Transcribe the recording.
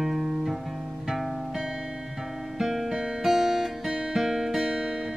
(no speech)